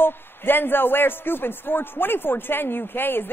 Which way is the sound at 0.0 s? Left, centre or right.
Left.